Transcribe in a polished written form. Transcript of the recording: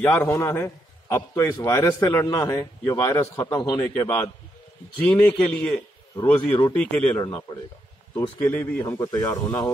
तैयार होना है। अब तो इस वायरस से लड़ना है, ये वायरस खत्म होने के बाद जीने के लिए, रोजी रोटी के लिए लड़ना पड़ेगा, तो उसके लिए भी हमको तैयार होना होगा।